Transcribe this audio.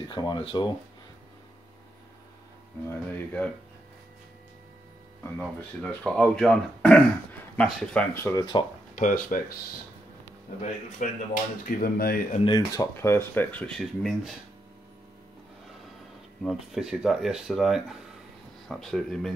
Come on at all. Anyway, there you go. And obviously those quite. Oh, John, massive thanks for the top perspex. A very good friend of mine has given me a new top perspex, which is mint. And I fitted that yesterday. It's absolutely mint.